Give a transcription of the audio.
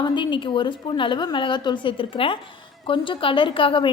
வந்து இன்றைக்கி 1 ஸ்பூன் அளவு மிளகாத்தூள் சேர்த்துருக்குறேன். கொஞ்சம் கலருக்காக.